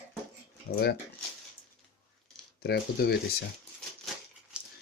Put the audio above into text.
Але треба подивитися.